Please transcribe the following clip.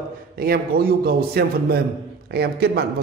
Anh em có yêu cầu xem phần mềm, anh em kết bạn vào.